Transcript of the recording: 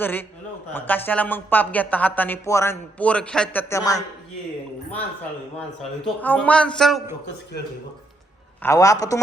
घरी? नव्हता. मग कशाला मग पाप घेता हाताने? पोरं खेळतात त्या नाही, हे माणसाळू माणसाळू तो. अहो माणसं. तो कसं खेळतोय बघ. अहो आपण.